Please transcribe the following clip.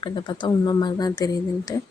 இருக்கிறத பார்த்தா உண்மை மாதிரி தான் தெரியுதுன்ட்டு.